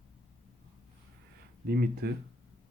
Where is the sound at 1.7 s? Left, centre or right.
Right.